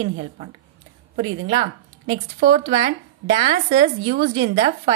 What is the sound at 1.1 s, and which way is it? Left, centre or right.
A woman's voice, centre.